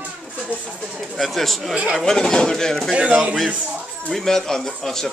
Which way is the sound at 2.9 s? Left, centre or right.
Right.